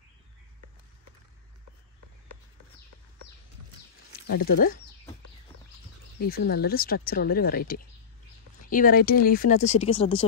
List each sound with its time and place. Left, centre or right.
4.3 s speech: left
6.1 s speech: left